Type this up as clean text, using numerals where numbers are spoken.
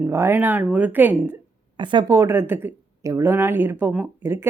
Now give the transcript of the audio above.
வாழ்நாள் முழுக்க அசை போடுறதுக்கு எவ்வளோ நாள் இருப்போமோ இருக்க.